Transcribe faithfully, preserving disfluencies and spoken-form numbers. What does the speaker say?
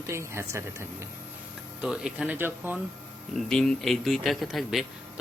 এই হ্যাচারে থাকবে। তো এখানে যখন ডিম এই দুই তাকে থাকবে।